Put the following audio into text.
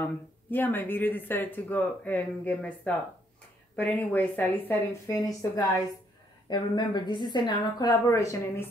Yeah, my video decided to go and get messed up. But anyways, at least I didn't finish. So guys, and remember, this is an honor collaboration and it's